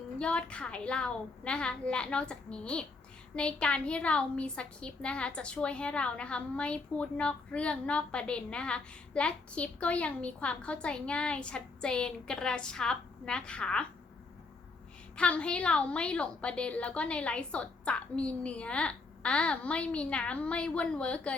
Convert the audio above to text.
ยอดขายเรานะคะ และนอกจากนี้ ในการที่เรามีสคริปต์นะคะ จะช่วยให้เรานะคะไม่พูดนอกเรื่องนอกประเด็นนะคะ และคลิปก็ยังมีความเข้าใจง่ายชัดเจนกระชับนะคะ ทำให้เราไม่หลงประเด็นแล้วก็ในไลฟ์สดจะมีเนื้อ ไม่มีน้ำไม่เว่นเวอร์เกิน